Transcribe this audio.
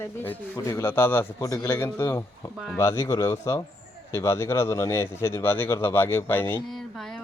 এই পুঁটিগুলো তাজা আছে, পুঁটিগুলো কিন্তু বাজি করবে বুঝছো, সেই বাজি করার জন্য নিয়ে এসেছি। সেদিন বাজি করতে বাগেও পাইনি।